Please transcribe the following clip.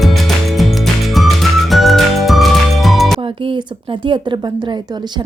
ಆಗಿ ಸ್ವಲ್ಪ ನದಿ ಹತ್ರ ಬಂದ್ರಾಯ್ತು, ಅಲ್ಲಿ.